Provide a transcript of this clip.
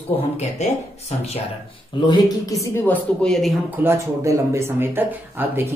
उसको हम कहते हैं संक्षारण। लोहे की किसी भी वस्तु को यदि हम खुला छोड़ दें लंबे समय तक, आप देखेंगे।